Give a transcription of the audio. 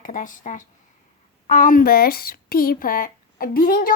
Arkadaşlar. Amber, Piper. Birinci.